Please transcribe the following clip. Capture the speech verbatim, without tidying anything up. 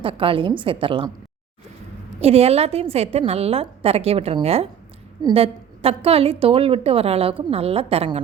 தக்காளியும் சேர்த்துடலாம். இது எல்லாத்தையும் சேர்த்து நல்லா திறக்கி விட்டுருங்க. இந்த தக்காளி தோல் விட்டு வர அளவுக்கு நல்லா திறங்கணும்.